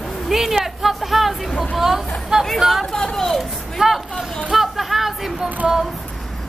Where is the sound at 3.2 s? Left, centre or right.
Centre.